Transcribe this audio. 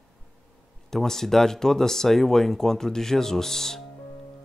Então a cidade toda saiu ao encontro de Jesus.